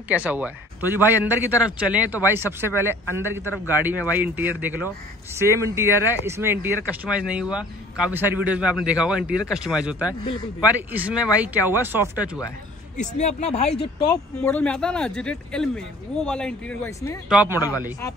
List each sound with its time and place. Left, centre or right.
0.1 s speech: centre
12.4 s a sound: centre
13.0 s speech: left
14.4 s speech: centre
17.3 s speech: centre
17.6 s speech: centre